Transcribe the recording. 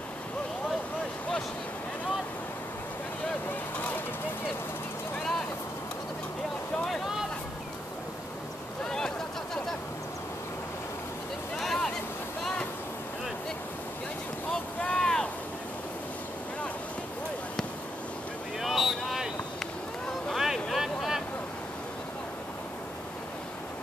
Push, push. Man on. Good. Man on. Good, Leo, nice. All right, back, back.